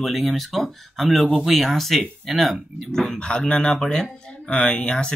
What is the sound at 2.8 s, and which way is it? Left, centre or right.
Speech, centre.